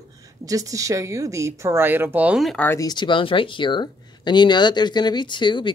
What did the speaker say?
Just to show you, the parietal bone are these two bones right here. And you know that there's going to be two.